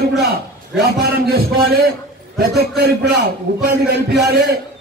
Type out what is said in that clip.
కూడా వ్యాపారం చేసుకోవాలి, ప్రతి ఒక్కరికి కూడా ఉపాధి కల్పించాలి.